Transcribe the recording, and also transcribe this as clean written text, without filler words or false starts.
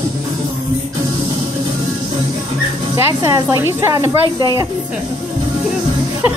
Jackson is like he's trying to break dance.